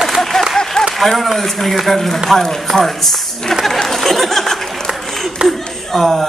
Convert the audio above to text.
I don't know that it's going to get better than a pile of carts.